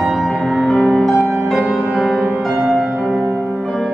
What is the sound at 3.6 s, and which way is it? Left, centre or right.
Music, centre.